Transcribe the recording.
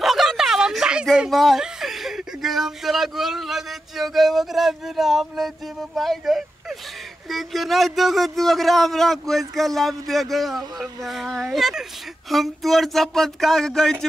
भगत आब हम जाइ। गई माय गई, हम तोरा गोर लगै छियौ गई, ओकरा बिना हम नहीं जीव माय। गई गई केना तो गई तू ओकरा हमरा खोज के लाभ दे गई हमर माय। हम तोर शपथ खा के कहै छी।